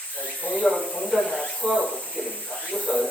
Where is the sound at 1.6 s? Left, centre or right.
Left.